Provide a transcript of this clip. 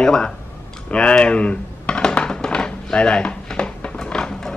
Các bạn. Đây đây.